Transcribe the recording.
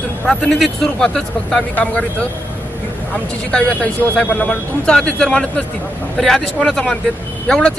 प्रातिनिधिक स्वरूपातच फक्त आम्ही कामगार इथं आमची जी काही व्यथा आहे शिवसाहेबांना मानत, तुमचा आदेश जर मानत नसतील तर हे आदेश कोणाचा मानतात एवढाच.